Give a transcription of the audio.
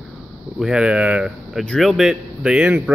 We had a drill bit, the end